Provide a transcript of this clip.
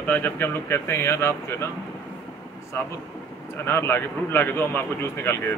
जबकि हम लोग कहते हैं यार आप जो है ना साबुत अनार लाके, फ्रूट लाके दो, हम आपको जूस निकाल के।